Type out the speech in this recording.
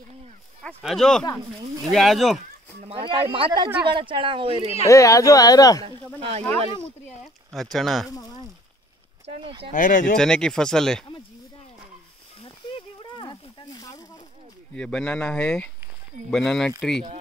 आजो ये आजो। माता जी वाला चना होए रे। ए आजो आयरा। हां, ये वाले। चना, आयरा जो चने की फसल है। ये बनाना है, बनाना ट्री।